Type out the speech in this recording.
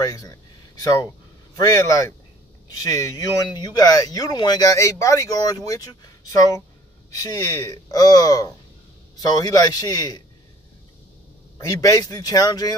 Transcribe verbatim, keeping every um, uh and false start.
It. So Fred like, shit, you and you got you the one got eight bodyguards with you. So shit, uh, so he like shit. He basically challenging him.